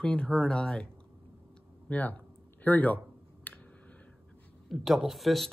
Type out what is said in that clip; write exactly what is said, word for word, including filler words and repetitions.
Between her and I. Yeah, here we go. Double fist.